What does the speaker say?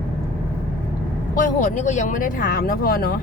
ห้วยโหดนี่ก็ยังไม่ได้ถามนะพ่อเนาะ